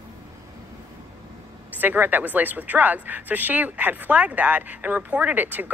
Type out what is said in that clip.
Cigarette that was laced with drugs. So she had flagged that and reported it to